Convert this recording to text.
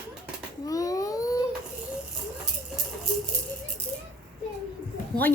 Mukhang.